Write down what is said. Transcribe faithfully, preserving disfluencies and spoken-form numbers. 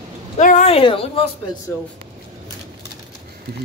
There I am. Look at my sped self.